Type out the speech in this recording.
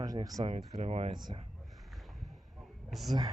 Багажник сам відкривається. З